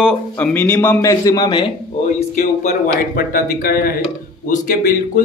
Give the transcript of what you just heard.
Minimum maximum है वो इसके ऊपर व्हाइट पट्टा दिखाया है, उसके बिल्कुल।